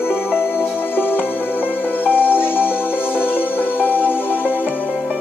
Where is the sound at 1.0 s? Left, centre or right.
Left.